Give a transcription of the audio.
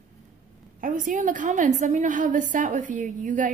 I will see you in the comments. Let me know how this sat with you. You got